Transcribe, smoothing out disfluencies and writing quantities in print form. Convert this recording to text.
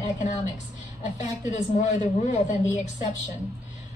Economics, a fact that is more the rule than the exception.